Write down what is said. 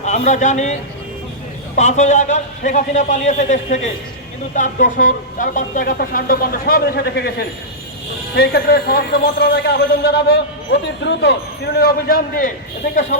আমরা জানি 5ই আগস্ট শেখ হাসিনা পালিয়েছে দেশ থেকে, কিন্তু তার দোসর, তার বাচ্চা কাচ্চা সান্ডপান্ড সব দেশে রেখে গেছেন। সেই ক্ষেত্রে স্বরাষ্ট্র মন্ত্রণালয়কে আবেদন জানাবো অতি দ্রুত চিরুনি অভিযান দিয়ে এদেরকে।